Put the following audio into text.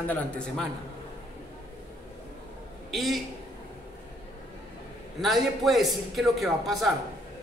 Escándalo ante semana. Y nadie puede decir que lo que va a pasar.